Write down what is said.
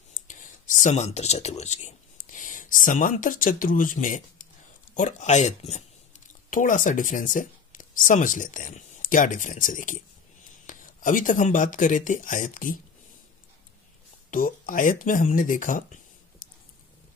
समांतर चतुर्भुज की। समांतर चतुर्भुज में और आयत में थोड़ा सा डिफरेंस है, समझ लेते हैं क्या डिफरेंस है। देखिए, अभी तक हम बात कर रहे थे आयत की, तो आयत में हमने देखा।